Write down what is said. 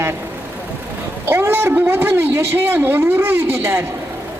Onlar bu vatanın yaşayan onuru idiler.